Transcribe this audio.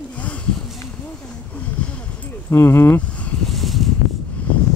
Угу.